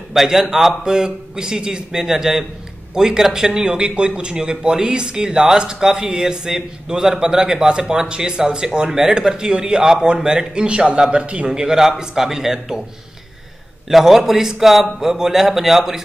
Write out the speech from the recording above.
भाईजान आप किसी चीज़ में ना जाएं, कोई करप्शन नहीं होगी, कोई कुछ नहीं होगी। पुलिस की लास्ट काफ़ी ईयर से 2015 के बाद से 5-6 साल से ऑन मेरिट भर्ती हो रही है। आप ऑन मेरिट इंशाअल्लाह भर्ती होंगे अगर आप इस काबिल हैं तो। लाहौर पुलिस का बोला है, पंजाब पुलिस।